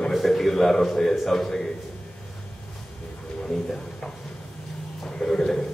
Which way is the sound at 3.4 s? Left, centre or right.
Centre.